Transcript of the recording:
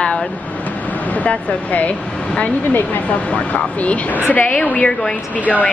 Loud, but that's okay. I need to make myself more coffee. Today we are going to be going